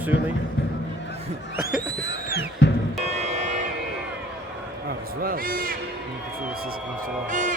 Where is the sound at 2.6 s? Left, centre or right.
Left.